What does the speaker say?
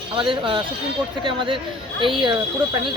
আমাদের supreme court থেকে আমাদের এই পুরো প্যানেলটা।